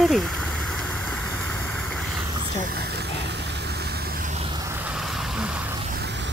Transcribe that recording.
Pretty. Start marking that.